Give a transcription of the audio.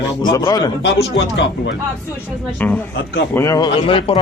Забрали? Бабушку откапывали. А, все, сейчас, значит. У неї.